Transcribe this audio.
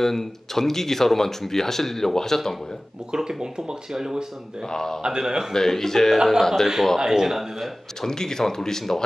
전기기사로만 준비하시려고 하셨던 거예요? 뭐 그렇게 몸통박치기 하려고 했었는데 안 되나요? 네, 이제는 안 될 것 같고. 아, 이제는 안 되나요? 전기기사만 돌리신다고.